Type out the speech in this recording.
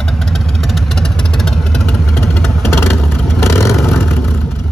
(no speech)